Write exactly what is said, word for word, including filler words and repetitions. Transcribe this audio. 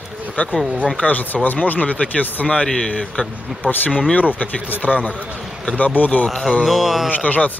Как вам кажется, возможно ли такие сценарии, как по всему миру, в каких-то странах, когда будут Но... уничтожаться